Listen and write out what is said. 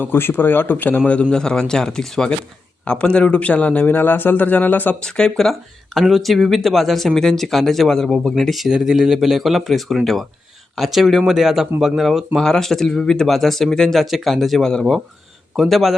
Krushipura YouTube चॅनलमध्ये तुमच्या सर्वांचे हार्दिक स्वागत. आपण जर यूट्यूब चॅनलला नवीन आला असाल तर चॅनलला सबस्क्राईब करा आणि रोजचे विविध बाजार समित्यांचे कांद्याचे बाजारभाव बघण्यासाठी शेजारी दिलेल्या बेल आयकॉनला प्रेस करून ठेवा. आजच्या व्हिडिओमध्ये आज आपण बघणार आहोत महाराष्ट्रातील विविध बाजार समित्यांचे आजचे कांद्याचे बाजारभाव. कोणत्या बाजार